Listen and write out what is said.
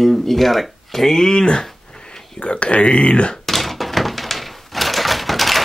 You got a cane. You got cane.